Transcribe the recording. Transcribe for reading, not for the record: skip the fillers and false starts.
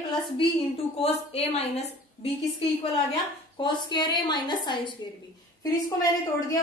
Plus b into cos A minus B किसके equal आ गया, cos square A minus sine square B। फिर इसको मैंने तोड़ दिया।